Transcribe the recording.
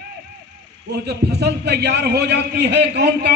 वो जब फसल तैयार हो जाती है, कौन काम?